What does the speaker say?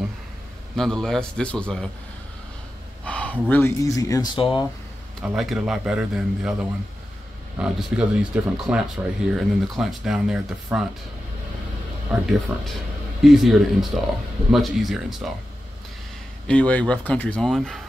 Nonetheless, this was a really easy install. I like it a lot better than the other one, just because of these different clamps right here, and then the clamps down there at the front are different. Easier to install, much easier install. Anyway, Rough Country's on.